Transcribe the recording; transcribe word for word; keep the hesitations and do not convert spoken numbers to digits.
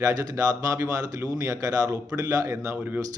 രാജ്യത്തിന്റെ ആത്മാഭിമാനത്തിലൂന്നിയ കരാറിൽ ഒപ്പിടില്ല എന്ന ഒരു വ്യവസ്ഥ.